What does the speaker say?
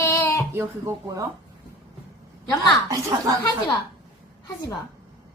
이거 그거고요. 얌마! 하지 마. 하지 마.